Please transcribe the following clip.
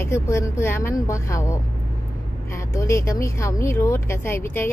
คือเพิ่นเพื่อมันบ่เข้าค่ะ ตัวเลขก็มีเข้ามีหลุด ก็ใช้วิจารณ